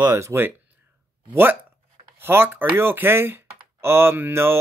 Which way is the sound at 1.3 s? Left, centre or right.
Right.